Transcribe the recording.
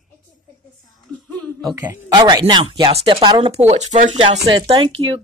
I can't put this on. Okay. All right. Now, y'all step out on the porch. First, y'all said thank you.